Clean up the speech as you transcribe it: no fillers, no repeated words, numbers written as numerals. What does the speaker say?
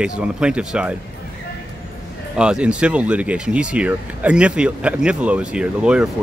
Cases on the plaintiff's side. In civil litigation, he's here. Agnifilo is here, the lawyer for